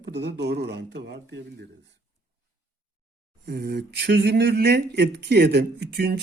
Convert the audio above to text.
Burada da doğru orantı var diyebiliriz. Çözünürlüğe etki eden üçüncü